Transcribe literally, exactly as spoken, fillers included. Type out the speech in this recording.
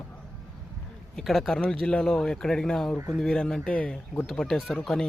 ఇక్కడ కర్నూలు జిల్లాలో ఎక్కడ అడిగినా ఉరుకుంది వీరన్న అంటే గుర్తుపట్టేస్తారు. కానీ.